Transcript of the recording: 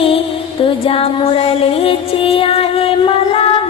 तुझ्या मुरलीची आहे मला.